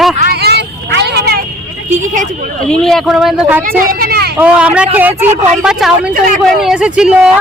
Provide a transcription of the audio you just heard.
কি কি খেয়েছি? রিমি এখনো পর্যন্ত খাচ্ছে। ও আমরা খেয়েছি, পম্পা চাউমিন তৈরি করে নিয়ে এসেছিল।